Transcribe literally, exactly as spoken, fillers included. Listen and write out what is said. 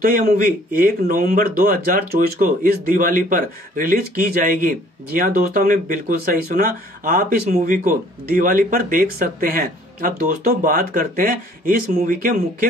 तो यह मूवी एक नवंबर दो हज़ार चौबीस को इस दिवाली पर रिलीज की जाएगी। जी हाँ दोस्तों, आपने बिल्कुल सही सुना, आप इस मूवी को दिवाली पर देख सकते हैं। अब दोस्तों बात करते हैं इस मूवी के मुख्य।